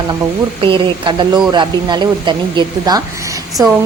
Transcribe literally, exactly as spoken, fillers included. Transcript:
நம்ம ஊர் பேர் கடலூர் அப்படின்னாலே ஒரு தனி கெத்து தான். ஸோ.